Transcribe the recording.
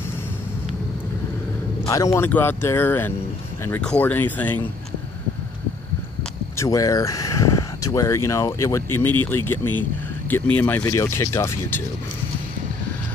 I don't want to go out there and record anything to where, you know, it would immediately get me and my video kicked off YouTube.